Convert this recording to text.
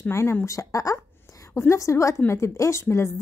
معانا مشققة، وفي نفس الوقت ما تبقاش ملزقة.